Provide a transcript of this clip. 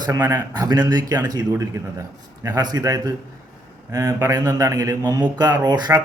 ശർമാനെ അഭിനന്ദിക്കുകയാണ് ചെയ്തുകൊണ്ടിരിക്കുന്നത്. നഹാസ് ഹിദായത്ത് പറയുന്നത് എന്താണെങ്കിൽ മമ്മൂക്ക റോഷാക്ക്.